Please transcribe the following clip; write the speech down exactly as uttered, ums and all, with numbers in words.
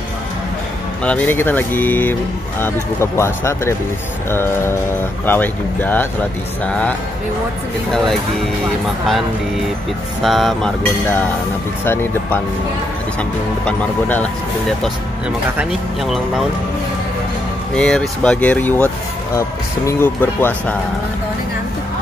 Malam ini kita lagi habis buka puasa, tadi habis uh, terawih juga, sholat isya. Kita lagi makan di Pizza Margonda. Nah, pizza ini depan, di samping depan Margonda lah, samping Detos. Emang kakak nih yang ulang tahun. Ini sebagai reward uh, seminggu berpuasa. Ulang tahunnya ngantuk.